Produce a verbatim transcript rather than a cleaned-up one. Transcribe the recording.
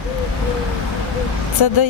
Це дає.